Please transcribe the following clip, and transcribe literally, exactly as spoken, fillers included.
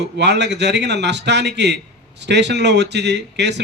వాళ్ళకి జరిగిన నష్టానికి స్టేషన్లో వచ్చి కేసులు.